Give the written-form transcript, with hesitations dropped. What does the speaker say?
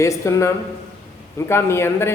చేస్తున్నాం. ఇంకా మీ అందరి.